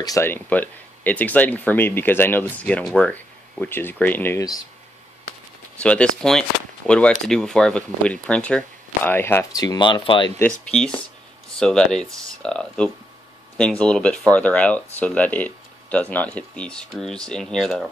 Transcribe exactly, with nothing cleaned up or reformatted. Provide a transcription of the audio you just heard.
Exciting, but it's exciting for me because I know this is gonna work, which is great news. So at this point, what do I have to do before I have a completed printer? I have to modify this piece so that it's uh, the thing's a little bit farther out so that it does not hit the screws in here that are